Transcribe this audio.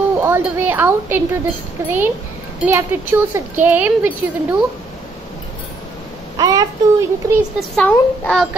All the way out into the screen, and you have to choose a game which you can do. I have to increase the sound.